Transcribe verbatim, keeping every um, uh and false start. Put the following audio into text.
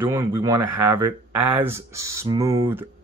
Doing, we wanna have it as smooth.